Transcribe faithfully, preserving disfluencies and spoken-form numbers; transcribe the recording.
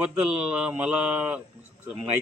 बद्दल मला माहिती.